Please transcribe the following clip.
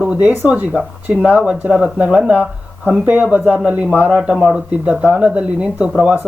ಮಾಡುವುದೇ ಸೋಜಿಗ. ಚಿನ್ನ, ವಜ್ರ, ರತ್ನಗಳನ್ನು ಹಂಪೆಯ ಬಜಾರ್ನಲ್ಲಿ ಮಾರಾಟ ಮಾಡುತ್ತಿದ್ದ ತಾಣದಲ್ಲಿ ನಿಂತು ಪ್ರವಾಸ.